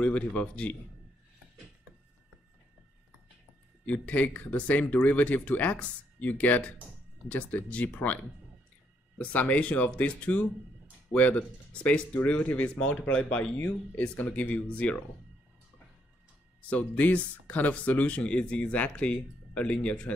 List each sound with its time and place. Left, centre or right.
0.0 s speech: left
3.8 s speech: left
7.7 s speech: left
9.2 s speech: left
13.6 s speech: left
16.6 s speech: left